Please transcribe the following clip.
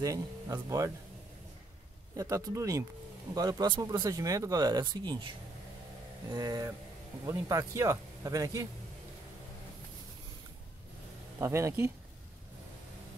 Nas bordas. Já tá tudo limpo. Agora o próximo procedimento, galera, é o seguinte. Eu vou limpar aqui, ó. Tá vendo aqui? Tá vendo aqui?